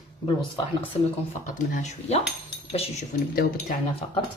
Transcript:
بالوصفه. راح نقسم لكم فقط منها شوية باش نشوفوا. نبداو بالتاعنا فقط.